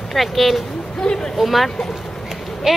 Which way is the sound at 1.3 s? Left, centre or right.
Centre.